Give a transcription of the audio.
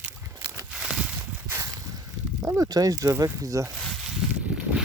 Ale część drzewek widzę.